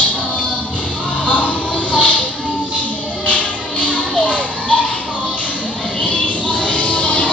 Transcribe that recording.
Ang